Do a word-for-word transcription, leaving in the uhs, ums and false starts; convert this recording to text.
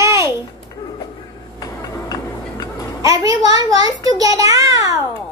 Hey! Everyone wants to get out.